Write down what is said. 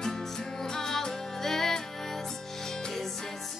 Through all of this, is it